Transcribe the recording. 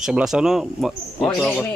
Sebelah sono. Oh, ini.